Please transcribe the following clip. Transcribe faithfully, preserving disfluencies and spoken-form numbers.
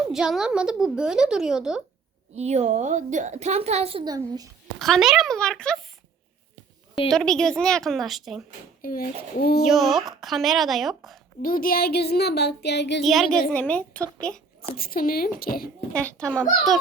Canlanmadı, bu böyle duruyordu. Yo, d- tam tersi dönmüş. Kamera mı var kız? Dur bir gözüne yakınlaştırayım. Evet. Oo. Yok, kamera da yok. Dur diğer gözüne bak. Diğer gözüne de- Diğer gözüne mi? Tut bir. Tutamıyorum ki. Heh, tamam dur.